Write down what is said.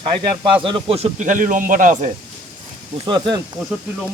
60 আর 5 হলো 65, খালি লম্বাটা আছে, বুঝতে পারছেন? 65 লম্বা।